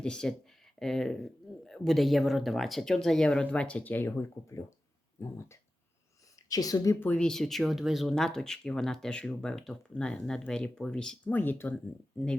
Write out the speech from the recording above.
Буде євро 20. От за євро 20 я його й куплю. От. Чи собі повісю, чи одвезу Наточки, вона теж любить, то на двері повісить. Мої то не.